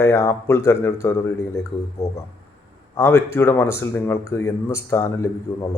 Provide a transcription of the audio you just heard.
Apple തിരഞ്ഞെടുത്ത ഒരു റീഡിങ്ങിലേക്ക് പോകാം. ആ വ്യക്തിയുടെ മനസ്സിൽ നിങ്ങൾക്ക് എന്ന് സ്ഥാനം ലഭിക്കുമെന്നുള്ളത്.